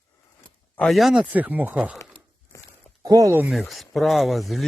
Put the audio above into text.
А я на цих мохах коло них справа, зліва.